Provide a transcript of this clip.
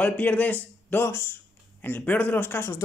Igual pierdes dos. En el peor de los casos,